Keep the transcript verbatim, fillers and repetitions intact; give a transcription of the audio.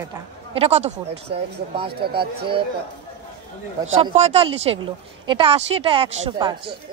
এটা এটা কত ফুট? একশো একশো পাঁচ টাকা আছে। সব পঁয়তাল্লিশ এগুলো। এটা আশি, এটা একশো পাঁচ।